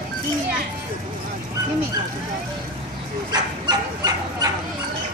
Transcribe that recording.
咪咪来，咪咪。